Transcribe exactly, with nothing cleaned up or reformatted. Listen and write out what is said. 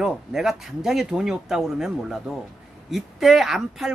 내가 당장에 돈이 없다고 그러면 몰라도 이때 안 팔.